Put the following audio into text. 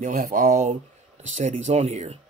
They'll have all the settings on here.